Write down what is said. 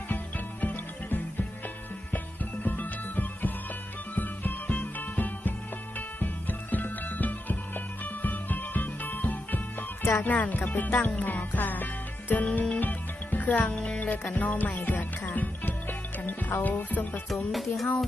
จากนั้นก็ไปตั้งหม้อค่ะ จนเครื่องแล้วก็หน่อไม้เดือดค่ะ ก็เอาส่วนผสมที่เรา